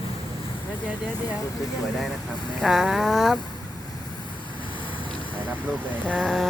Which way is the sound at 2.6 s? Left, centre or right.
Centre.